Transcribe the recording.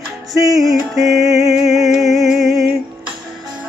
Sita.